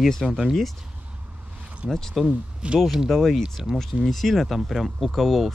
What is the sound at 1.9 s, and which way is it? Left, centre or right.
Speech, centre.